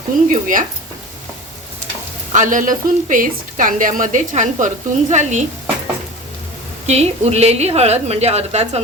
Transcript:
परतून घेऊया. आलं लसूण पेस्ट कांद्यामध्ये छान परतून झाली की उरलेली हळद म्हणजे अर्धा.